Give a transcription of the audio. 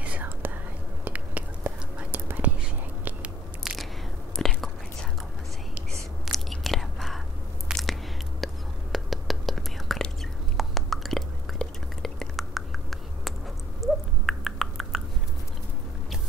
Que saudade que eu tava de aparecer aqui pra conversar com vocês e gravar do fundo do meu coração. Coração, coração, coração.